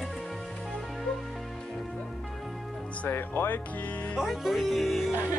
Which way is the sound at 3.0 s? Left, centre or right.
Left.